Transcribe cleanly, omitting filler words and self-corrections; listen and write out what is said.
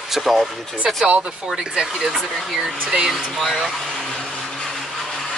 Except all of YouTube. Except all the Ford executives that are here today and tomorrow.